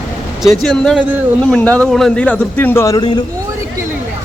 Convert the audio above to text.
ചേച്ചി, എന്താണ് ഇത് ഒന്നും മിണ്ടാതെ പോകണം? എന്തെങ്കിലും അതൃപ്തി ഉണ്ടോ ആരോടെങ്കിലും? ഒരിക്കലില്ല.